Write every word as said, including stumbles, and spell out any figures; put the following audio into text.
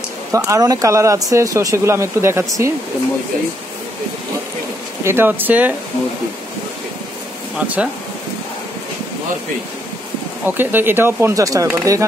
তো আর অনেক কালার আছে, সো সেগুলো আমি একটু দেখাচ্ছি। এটা হচ্ছে আচ্ছা ওকে, তো এটাও পঞ্চাশ টাকা করে। এখানে।